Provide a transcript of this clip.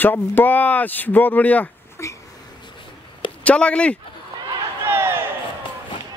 शाबाश, बहुत बढ़िया। चल अगली।